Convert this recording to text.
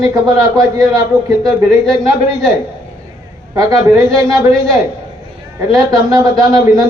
ખબર રાખવા જઈએ, આપણું ખેતર ભેરાઈ જાય કે ના ભેરાઈ જાય? કાકા, ભેરાઈ જાય કે ના ભેરાઈ જાય? એટલે તમને બધાને વિનંતી.